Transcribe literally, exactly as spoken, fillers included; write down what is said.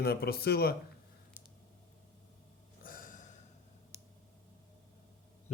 Просила.